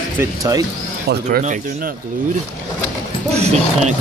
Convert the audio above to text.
Fit tight. Oh, so perfect. They're not glued. Should kind of